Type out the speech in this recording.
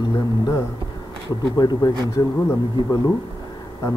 Lambda. So 2 pi 2 pi cancel গ'ল। আমি কি পালোঁ? আমি